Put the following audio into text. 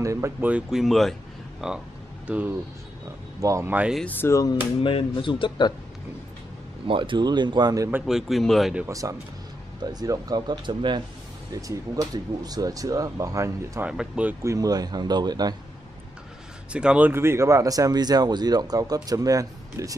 Đến BlackBerry Q10 đó, từ vỏ máy, xương, men, nói chung tất cả mọi thứ liên quan đến BlackBerry Q10 đều có sẵn tại di động cao cấp.vn, địa chỉ cung cấp dịch vụ sửa chữa, bảo hành điện thoại BlackBerry Q10 hàng đầu hiện nay. Xin cảm ơn quý vị các bạn đã xem video của di động cao cấp.vn. Địa chỉ.